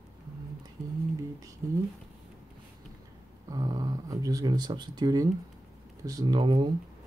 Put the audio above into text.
T dt. I'm just going to substitute in. This is normal.